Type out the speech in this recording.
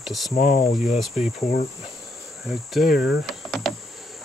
The small USB port right there.